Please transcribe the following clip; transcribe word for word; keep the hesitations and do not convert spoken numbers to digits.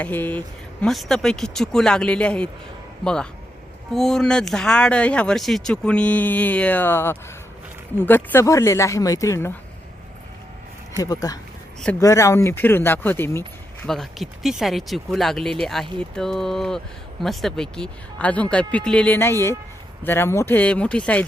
आहे. मस्तपैकी चिकू लागलेले आहेत बघा. पूर्ण झाड ह्या वर्षी चिकूनी अं, गच्च भरलेलं आहे मैत्रिणींनो. हे बघा, सगळं राऊंडनी फिरून दाखवते मी. बघा, किती सारे चिकू लागलेले आहेत अं, मस्तपैकी. अजून काय पिकलेले नाही आहेत, जरा मोठे मोठी साईज.